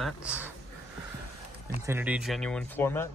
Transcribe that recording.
Mats. Infiniti genuine floor mat.